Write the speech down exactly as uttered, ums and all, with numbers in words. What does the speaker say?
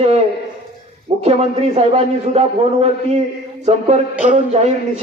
मुख्यमंत्री साहेबांनी सुद्धा फोनवरती संपर्क करून जाहीर निषेध.